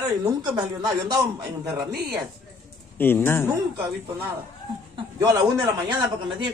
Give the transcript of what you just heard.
Y nunca me salió nada. Yo andaba en serranías. Y nada. Nunca he visto nada. Yo a la 1 de la mañana, porque me dije.